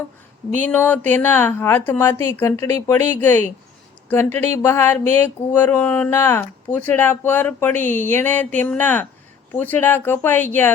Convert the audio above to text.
બીનો તેના હાથમાંથી ઘંટડી પડી ગઈ. ઘંટડી બહાર બે કુંવરોના પૂંછડા પર પડી. એણે તેમના પૂંછડા કપાઈ ગયા.